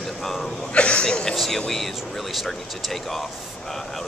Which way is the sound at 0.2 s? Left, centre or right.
Centre.